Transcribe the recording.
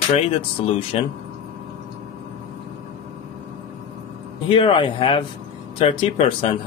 Concentrated solution. Here I have 30%